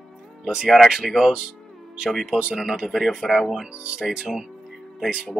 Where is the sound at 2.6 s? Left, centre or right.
Centre.